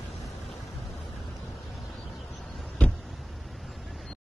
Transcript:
(no speech)